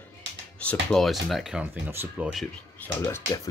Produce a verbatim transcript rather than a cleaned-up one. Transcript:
supplies and that kind of thing of supply ships. So that's definitely.